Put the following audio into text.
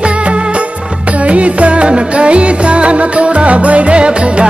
कैसन कैसन तोड़ा बैरे फुला।